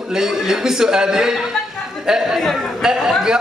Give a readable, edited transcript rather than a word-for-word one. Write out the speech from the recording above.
Laigu soo aadiyey.